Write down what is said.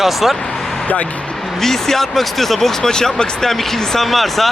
Kaslar. Ya VS atmak istiyorsa, boks maçı yapmak isteyen bir insan varsa.